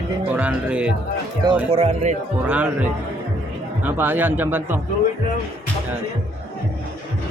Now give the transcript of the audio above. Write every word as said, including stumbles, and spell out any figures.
four hundred. Ito, four hundred. four hundred. Ano pa? Yan, dyan ba to? Yan.